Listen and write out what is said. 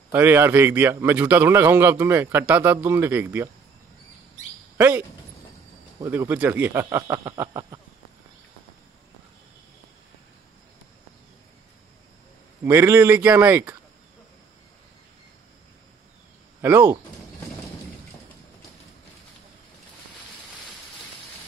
अरे यार फेंक दिया, मैं झूठा थोड़ा ना खाऊंगा अब तुम्हें, खट्टा था तुमने फेंक दिया। हे वो देखो फिर चढ़ गया। मेरे लिए लेके आना एक। हेलो।